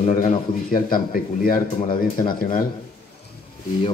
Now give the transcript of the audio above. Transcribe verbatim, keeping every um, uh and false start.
Un órgano judicial tan peculiar como la Audiencia Nacional, y yo.